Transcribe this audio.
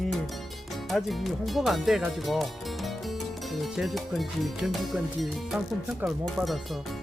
아직 이 홍보가 안 돼 가지고 그 제주 건지 경주 건지 상품 평가를 못 받아서.